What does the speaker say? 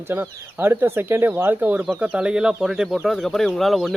அடுத்த செகண்டே வாழ்க்கை ஒரு பக்கம் தலைகீழா புரட்டி போட்டோம். அதுக்கப்புறம் இவங்களால ஒண்ணு.